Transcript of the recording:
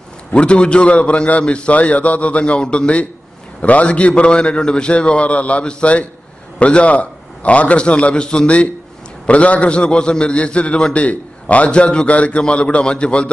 వృత్తి ఉద్యోగాల పరంగా మీ స్థాయి యథాతథంగా ఉంటుంది. రాజకీయపరమైనటువంటి విషయ వ్యవహారాలు లాభిస్తాయి. ప్రజా ఆకర్షణ లభిస్తుంది. ప్రజాకర్షణ కోసం మీరు చేసేటటువంటి ఆధ్యాత్మిక కార్యక్రమాలు కూడా మంచి ఫలితాలు.